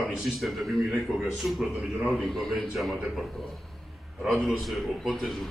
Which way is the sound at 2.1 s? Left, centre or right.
Centre.